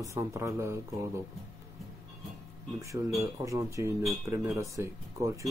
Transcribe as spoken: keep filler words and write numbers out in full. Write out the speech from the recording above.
سنترال كوردوبا. نمشيو للأرجنتين، Primera C، كولتشو.